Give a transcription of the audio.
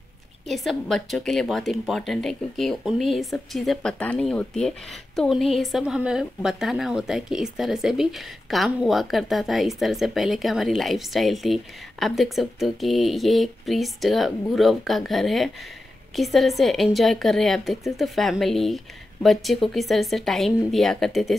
ये सब बच्चों के लिए बहुत इम्पॉर्टेंट है क्योंकि उन्हें ये सब चीज़ें पता नहीं होती है, तो उन्हें ये सब हमें बताना होता है कि इस तरह से भी काम हुआ करता था, इस तरह से पहले की हमारी लाइफस्टाइल थी। आप देख सकते हो कि ये एक प्रीस्ट गुरव का घर है, किस तरह से एंजॉय कर रहे हैं आप देख सकते हो। फैमिली बच्चे को किस तरह से टाइम दिया करते थे।